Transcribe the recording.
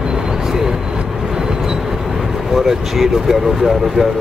Sì. Ora giro piano piano piano.